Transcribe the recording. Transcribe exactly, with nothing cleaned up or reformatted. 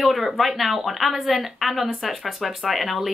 Order it right now on Amazon and on the Search Press website, and I'll leave